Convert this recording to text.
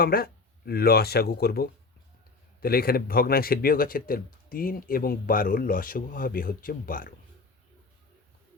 আমরা লসাগু করব। তাহলে এখানে ভগ্নাংশের বিয়োগ আছে, তাহলে 3 এবং 12 লসাগু হবে হচ্ছে 12।